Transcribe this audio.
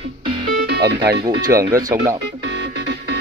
Âm thanh vũ trường rất sống động.